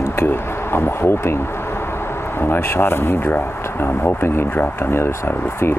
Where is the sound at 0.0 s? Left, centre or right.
Left.